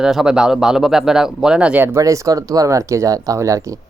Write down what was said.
সবাই ভালোভাবে আপনারা বলে না যে অ্যাডভার্টাইজ করতে পারবেন আর কি, তাহলে আর কি।